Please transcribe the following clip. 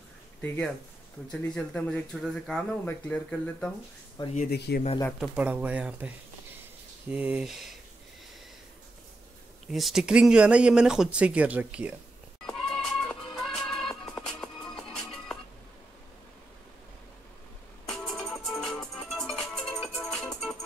ठीक है। तो चलिए चलते हैं, मुझे एक छोटा सा काम है वो मैं क्लियर कर लेता हूँ। और ये देखिए मैं लैपटॉप पड़ा हुआ है यहाँ पे, ये स्टिकरिंग जो है ना ये मैंने खुद से कर रखी है।